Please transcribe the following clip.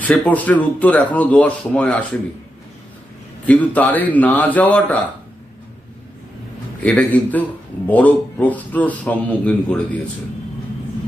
সে প্রশ্নের উত্তর এখনো দেওয়ার সময় আসেনি, কিন্তু তার এই না যাওয়াটা এটা কিন্তু বড় প্রশ্ন সম্মুখীন করে দিয়েছে।